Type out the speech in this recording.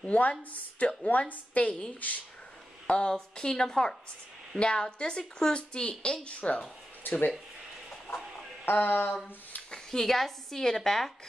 One stage of Kingdom Hearts. Now, this includes the intro to it. You guys can see in the back.